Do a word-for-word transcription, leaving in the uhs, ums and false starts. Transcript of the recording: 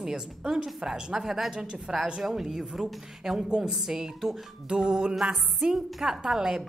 Mesmo, Antifrágil. Na verdade, Antifrágil é um livro, é um conceito do Nassim Taleb.